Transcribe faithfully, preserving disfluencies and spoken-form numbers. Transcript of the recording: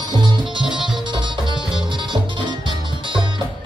(no speech)